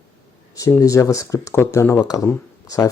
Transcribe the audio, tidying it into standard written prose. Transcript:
Şimdi JavaScript kodlarına bakalım. Sayfa